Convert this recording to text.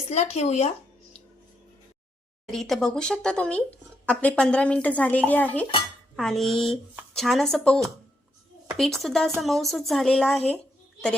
ला ठेवूया. तर इथं बघू शकता तुम्ही, आपले 15 मिनटं झालेली आहेत आणि छान असं पीठसुद्धा असं मऊसूत झालेलं आहे. तरी.